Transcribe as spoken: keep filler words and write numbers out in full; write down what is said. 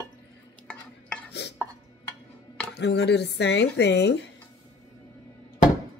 And we're gonna do the same thing.